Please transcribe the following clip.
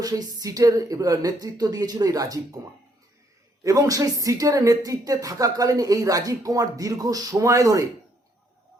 সেই সিটের নেতৃত্ব দিয়েছিল এই রাজীব কুমার। এবং সেই সিটের নেতৃত্বে থাকাকালীন এই রাজীব কুমার দীর্ঘ সময় ধরে